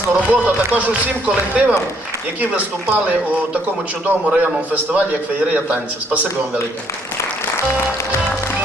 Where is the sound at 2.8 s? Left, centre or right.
Right.